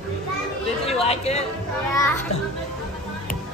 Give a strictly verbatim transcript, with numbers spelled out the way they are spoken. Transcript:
Did you like it? Yeah.